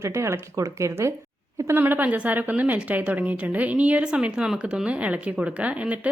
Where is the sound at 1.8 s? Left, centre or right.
Right.